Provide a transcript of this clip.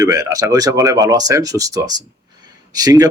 আশা করি সকলে ভালো আছেন, সুস্থ আছেন। সিঙ্গাপুর।